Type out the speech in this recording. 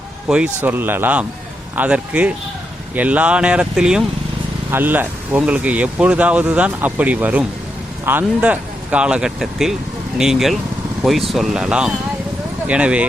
பொய் சொல்லலாம். அதற்கு எல்லா நேரத்திலையும் அல்ல, உங்களுக்கு எப்பொழுதாவது தான் அப்படி வரும். அந்த காலகட்டத்தில் நீங்கள் பொய் சொல்லலாம். எனவே.